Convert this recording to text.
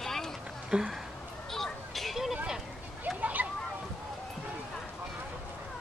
What are you doing up there?